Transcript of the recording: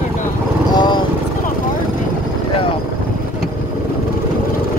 Or no? It's kind of hard. Yeah.